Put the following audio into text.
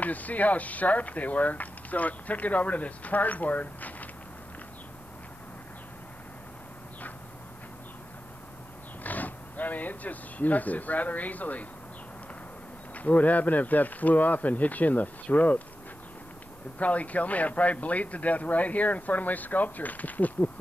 To see how sharp they were, so it took it over to this cardboard. I mean, it just cuts it rather easily. What would happen if that flew off and hit you in the throat? It'd probably kill me. I'd probably bleed to death right here in front of my sculpture.